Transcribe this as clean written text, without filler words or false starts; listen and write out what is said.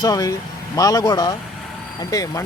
స్వామి మాల కూడా అంటే.